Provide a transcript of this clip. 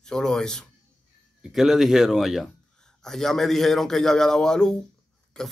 Solo eso. ¿Y qué le dijeron allá? Allá me dijeron que ella había dado a luz, que